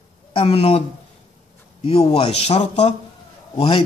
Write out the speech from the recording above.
M naught U Y شرطة، وهي.